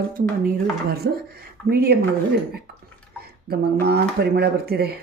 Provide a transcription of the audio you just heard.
ತುಂಬ ನೀರು ಇರಬಾರ್ದು, ಮೀಡಿಯಮ್ ಹದದಲ್ಲಿ ಇರಬೇಕು. ಘಮ ಘಮ ಅಂತ ಪರಿಮಳ ಬರ್ತಿದೆ.